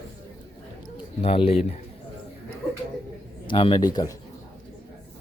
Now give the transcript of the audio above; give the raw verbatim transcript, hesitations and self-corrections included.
નાલીને આ મેડિકલ.